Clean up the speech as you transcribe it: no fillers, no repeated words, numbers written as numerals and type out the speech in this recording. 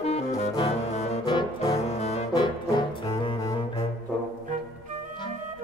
(no speech)